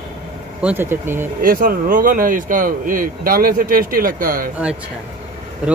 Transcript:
कौन सा चटनी है? ये सर रोगन है, इसका ये डालने से टेस्टी लगता है। अच्छा।